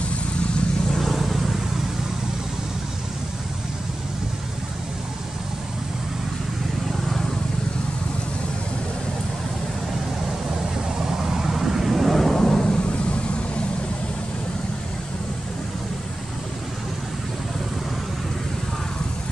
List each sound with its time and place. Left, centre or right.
0.9 s vehicle: centre
11.0 s vehicle: centre
12.6 s vehicle: left